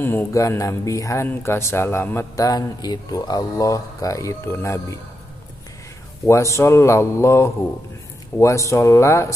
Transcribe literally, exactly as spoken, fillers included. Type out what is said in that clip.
Muga nambihan kasalamatan itu Allah ka itu Nabi. Wa sallallahu wa shalla.